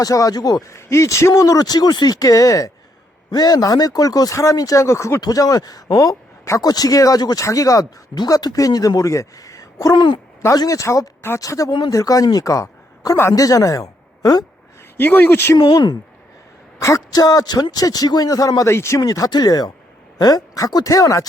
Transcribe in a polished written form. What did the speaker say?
하셔가지고 이 지문으로 찍을 수 있게 왜 남의 걸 그 사람 인자인 걸 그걸 도장을 바꿔치기 해가지고 자기가 누가 투표했는지 모르게. 그러면 나중에 작업 다 찾아보면 될 거 아닙니까? 그러면 안 되잖아요. 어? 이거 지문 각자 전체 지구에 있는 사람마다 이 지문이 다 틀려요. 에? 갖고 태어났.